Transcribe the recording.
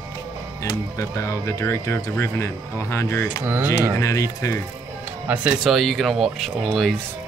And Babel, the director of The Revenant, Alejandro G. Inarritu. I see. So are you gonna watch all these?